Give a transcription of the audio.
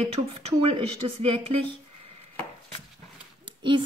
Tupftool ist das wirklich easy.